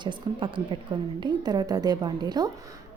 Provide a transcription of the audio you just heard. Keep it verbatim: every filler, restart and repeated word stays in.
చేసుకుని పక్కన పెట్టుకోనండి. తర్వాత అదే బాండీలో.